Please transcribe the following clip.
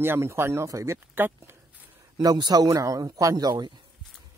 Anh em mình khoanh nó phải biết cách nông sâu nào khoanh rồi.